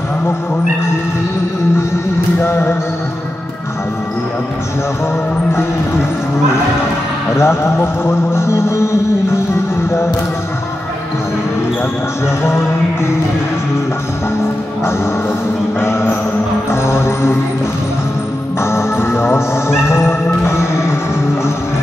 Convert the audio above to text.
رحم کن که می‌میرم قلب یک جوان بی تو. رحم کن که می‌میرم قلب یک جوان بی تو. ای لبینم تاریک ماه آسمان بی تو.